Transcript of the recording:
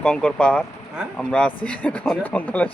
কঙ্কর পাহাড়। আমরা আছি এখন কঙ্কালের।